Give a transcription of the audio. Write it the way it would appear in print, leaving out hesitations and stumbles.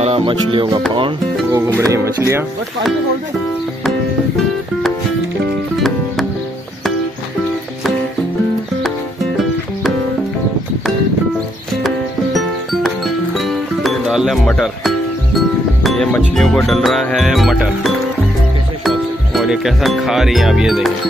हमारा मछलियों का पॉन्ड, वो घूम रही है मछलियाँ। ये डाल रहे हैं मटर, ये मछलियों को डल रहा है मटर, और ये कैसा खा रही है आप ये देखें।